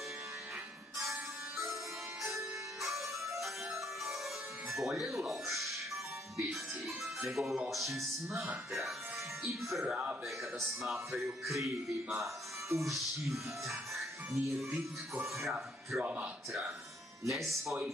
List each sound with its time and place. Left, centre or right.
1.0 s music: right
4.6 s speech: centre
9.5 s speech: centre
12.6 s music: centre
15.4 s speech: centre
16.0 s speech: right
17.3 s speech: centre